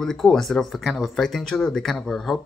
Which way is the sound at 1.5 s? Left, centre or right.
Centre.